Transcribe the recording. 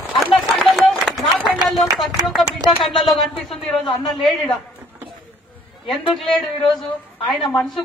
అన్న కళ్ళల్లో, నా కళ్ళల్లో, ప్రతి ఒక్క బిడ్డ కళ్ళల్లో కనిపిస్తుంది. ఈరోజు అన్న లేడుడా. ఎందుకు లేడు ఈరోజు? ఆయన మనసు.